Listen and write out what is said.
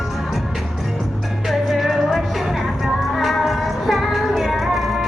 กว่าจะรู้ว่าฉันแอบรักแล้วไง